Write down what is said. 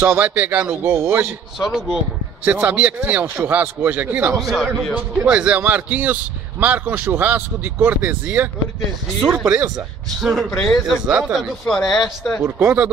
Só vai pegar no gol hoje? Só no gol, mano. Você sabia que tinha um churrasco hoje aqui, não? Não sabia. Pois é, o Marquinhos marca um churrasco de cortesia. Cortesia. Surpresa. Surpresa. Exatamente. Conta do Floresta. Por conta do